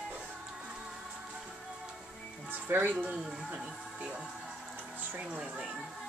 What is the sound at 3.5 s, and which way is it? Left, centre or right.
Music, centre.